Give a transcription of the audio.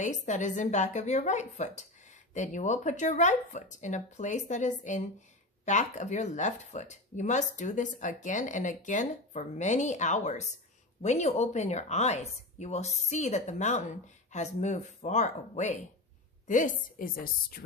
Place that is in back of your right foot. Then you will put your right foot in a place that is in back of your left foot. You must do this again and again for many hours. When you open your eyes, you will see that the mountain has moved far away. This is a